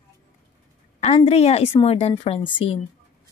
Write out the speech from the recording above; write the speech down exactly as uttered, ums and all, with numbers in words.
Andrea is more than Francine.